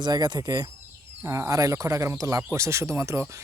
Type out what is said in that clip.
জায়গা থেকে 2.5 লক্ষ টাকার মতো লাভ করছে শুধুমাত্র।